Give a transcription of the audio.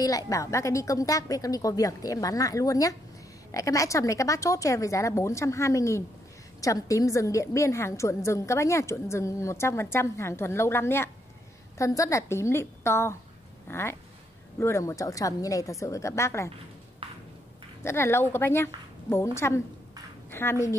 Lại bảo bác ấy đi công tác, bác ấy đi có việc thì em bán lại luôn nhé. Đấy, cái mã trầm này các bác chốt cho em với giá là 420.000. Trầm tím rừng Điện Biên, hàng chuẩn rừng các bác nhá, chuẩn rừng 100%, hàng thuần lâu năm đấy ạ. Thân rất là tím lịm to. Đấy. Nuôi được một chậu trầm như này thật sự với các bác là rất là lâu các bác nhá. 420.000.